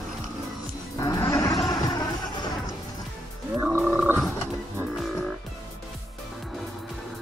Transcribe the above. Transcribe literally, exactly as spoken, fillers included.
(no speech)